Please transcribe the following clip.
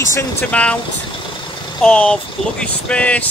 Decent amount of luggage space.